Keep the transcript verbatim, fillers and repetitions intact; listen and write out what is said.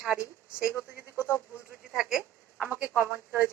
শাড়ি, সেগুলোতে যদি কোথাও ভুল ত্রুটি থাকে আমাকে কমেন্ট করে।